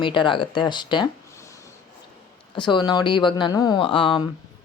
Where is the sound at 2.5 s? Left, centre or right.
Left.